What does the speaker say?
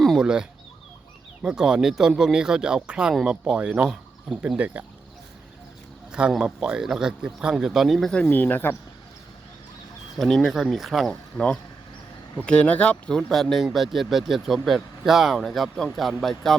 หมดเลย เมื่อก่อนในต้นพวกนี้เขาจะเอาคลั่งมาปล่อยเนาะมันเป็นเด็กอะ คลั่งมาปล่อยแล้วก็เก็บคลั่งแต่ตอนนี้ไม่ค่อยมีนะครับ ตอนนี้ไม่ค่อยมีคลั่งเนาะ โอเคนะครับ 0818787289 นะครับ ต้องการใบก้าม